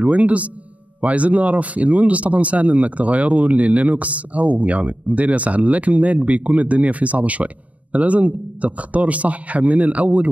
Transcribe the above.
الويندوز، وعايزين نعرف الويندوز طبعا سهل انك تغيره للينوكس أو يعني الدنيا سهلة، لكن ماك بيكون الدنيا فيه صعبة شوية، فلازم تختار صح من الأول.